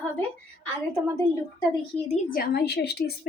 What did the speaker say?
হবে। আগে তোমাদের লুকটা দেখিয়ে দিই, জামাই ষষ্ঠী।